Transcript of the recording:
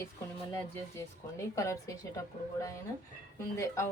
చేసుకోండి, మళ్ళీ అడ్జస్ట్ చేసుకోండి. కలర్స్ వేసేటప్పుడు కూడా అయినా ముందే.